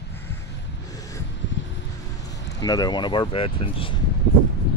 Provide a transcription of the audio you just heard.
Another one of our veterans.